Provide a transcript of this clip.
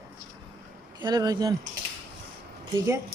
क्या हाल है भाईजान? ठीक है।